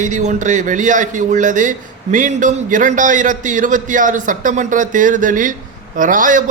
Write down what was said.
செய்தி ஒன்று வெளியாகியுள்ளது. மீண்டும் 2026 சட்டமன்ற தேர்தலில்.